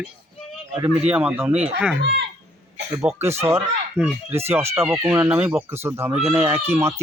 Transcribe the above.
এটা মিডিয়া মাধ্যম নেই। হ্যাঁ। এই বক্রেশ্বর ঋষি অষ্টাবক্রের নামেই বক্রেশ্বর ধাম। এখানে একই মাতৃ।